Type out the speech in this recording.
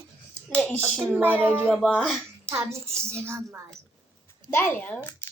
Ne işin var acaba? Tablet izlemem lazım. Del ya.